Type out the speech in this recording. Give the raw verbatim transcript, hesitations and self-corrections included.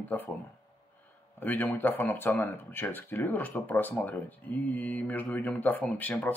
Магнитофону. Видеомагнитофон опционально подключается к телевизору, чтобы просматривать. И между видеомагнитофоном семь процентов.